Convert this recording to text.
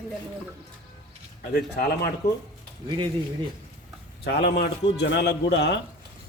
అదే చాలా మటుకు వీడియో చాలా మటుకు జనాలకు కూడా.